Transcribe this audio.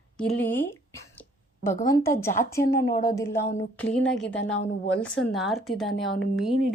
ಇಲ್ಲಿ ಭಗವಂತ ಜಾತಿಯನ್ನು ನೋಡೋದಿಲ್ಲ. ಅವನು ಕ್ಲೀನಾಗಿದ್ದಾನೆ, ಅವನು ಹೊಲ್ಸು ನಾರ್ತಿದ್ದಾನೆ, ಅವನು ಮೀನು.